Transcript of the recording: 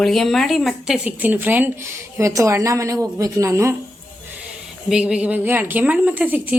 ಹೋಳಿಗೆ ಮಾಡಿ ಮತ್ತೆ ಸಿಗ್ತೀನಿ ಫ್ರೆಂಡ್. ಇವತ್ತು ಅಣ್ಣ ಮನೆಗೆ ಹೋಗ್ಬೇಕು ನಾನು. ಬೇಗ ಬೇಗ ಬೇಗ ಅಡುಗೆ ಮಾಡಿ ಮತ್ತೆ ಸಿಗ್ತೀನಿ.